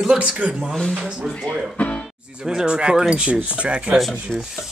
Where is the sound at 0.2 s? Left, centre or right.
Right.